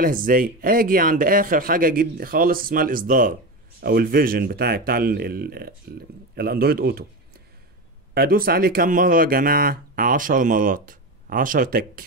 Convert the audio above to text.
إزاي؟ اجي عند آخر حاجة جد خالص اسمها الإصدار أو ال version بتاعي بتاع ال Android Auto، ادوس عليه كم مرة يا جماعة؟ 10 مرات، 10 تك.